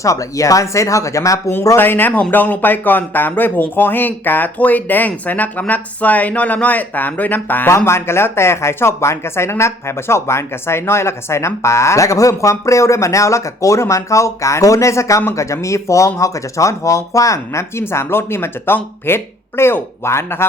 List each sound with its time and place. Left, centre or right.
0.0 s speech: left
1.7 s speech: left
7.7 s speech: left